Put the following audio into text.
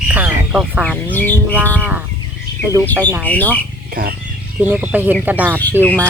ค่ะ ก็ฝันว่าไม่รู้ไปไหนเนาะ ครับ ทีนี้ก็ไปเห็นกระดาษปลิวมา